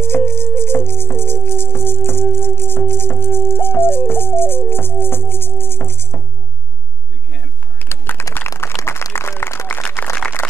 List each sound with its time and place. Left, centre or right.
0.0 s music: left
7.9 s typing: left
8.5 s applause: left